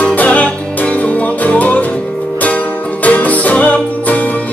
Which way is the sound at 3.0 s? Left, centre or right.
Left.